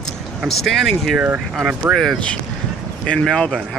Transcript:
I'm standing here on a bridge in Melbourne.